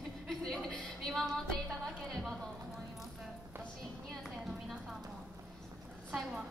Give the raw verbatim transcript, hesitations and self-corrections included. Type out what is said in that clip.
見守っていただければと思います。新入生の皆さんも最後は。